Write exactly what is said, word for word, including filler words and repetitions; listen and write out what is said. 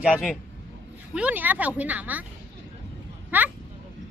家去。不用你安排我回哪吗？啊？